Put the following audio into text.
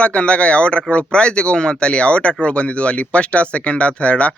ಅಂದಾಗ ಯಾವ ಟ್ರ್ಯಾಕ್ಟರ್ಗಳು ಪ್ರೈಸ್ ಅಂತ ಅಲ್ಲಿ ಯಾವ ಟ್ರ್ಯಾಕ್ಟರ್ಗಳು ಬಂದಿದ್ದು, ಅಲ್ಲಿ ಫಸ್ಟಾ, ಸೆಕೆಂಡಾ, ಥರ್ಡಾ.